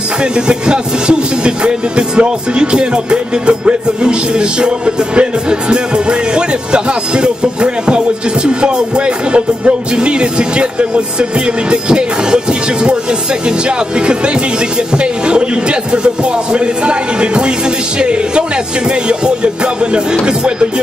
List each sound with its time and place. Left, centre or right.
0.2 s speech: right
13.7 s speech: right